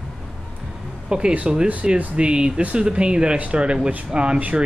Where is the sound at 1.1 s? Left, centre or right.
Centre.